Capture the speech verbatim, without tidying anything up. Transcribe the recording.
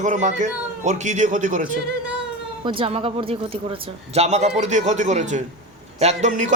করো মাকে, ওর কি দিয়ে ক্ষতি করেছে? ওর জামা কাপড় দিয়ে ক্ষতি করেছে। জামা কাপড় দিয়ে ক্ষতি করেছে, একদম।